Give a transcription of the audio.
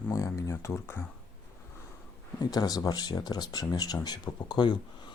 Moja miniaturka. No i teraz zobaczcie, ja teraz przemieszczam się po pokoju.